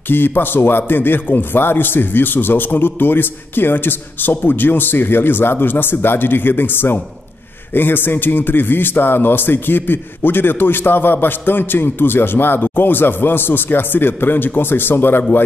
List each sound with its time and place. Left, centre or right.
0.1 s a man's voice: left